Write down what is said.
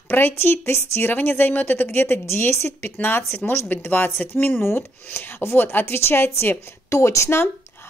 Пройти тестирование займет это где-то 10, 15, может быть 20 минут. Вот, отвечайте точно.